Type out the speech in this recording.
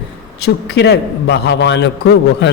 சுக்கிர பகவானுக்கு.